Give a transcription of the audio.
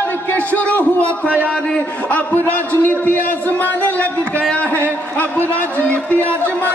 के शुरू हुआ था यार, अब राजनीति आजमाने लग गया है, अब राजनीति आजमाने।